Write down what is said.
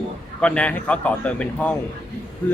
ก็แนะให้เขาต่อเติมเป็นห้อง